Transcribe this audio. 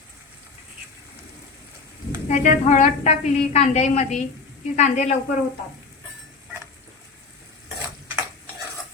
त्याच्यात हळद टाकली कांद्यामध्ये की कांदे लवकर होतात.